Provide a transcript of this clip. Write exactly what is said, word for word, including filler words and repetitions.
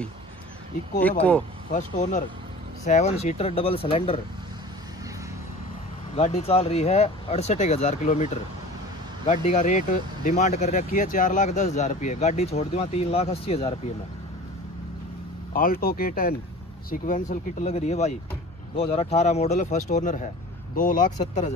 Eco. Eco. First owner, seven seater, double cylinder, गाड़ी चल रही है अड़सठ एक हजार किलोमीटर। गाड़ी का रेट डिमांड कर रखी है चार लाख दस हजार रुपये, गाड़ी छोड़ दूंगा तीन लाख अस्सी हजार रुपये में। आल्टो के ten, sequential kit लग रही है भाई, दो हज़ार अठारह model, first owner है, दो लाख सत्तर हजार।